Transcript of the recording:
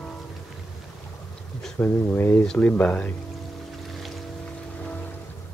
Swimming lazily by.